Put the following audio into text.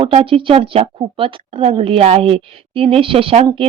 पोटाची चर्चा खूपच रंगली आहे. तिने शशांक.